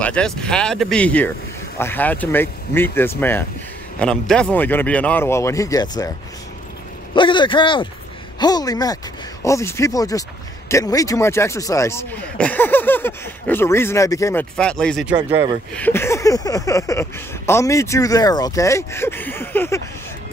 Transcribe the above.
I just had to be here. I had to meet this man. And I'm definitely going to be in Ottawa when he gets there. Look at the crowd. Holy mac. All these people are just getting way too much exercise. There's a reason I became a fat, lazy truck driver. I'll meet you there, okay?